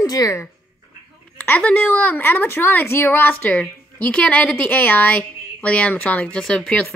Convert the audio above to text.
Add the new animatronics to your roster. You can't edit the AI for the animatronics, just so it appears.